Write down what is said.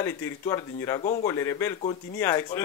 Le territoire de Nyiragongo, les rebelles continuent à exploiter.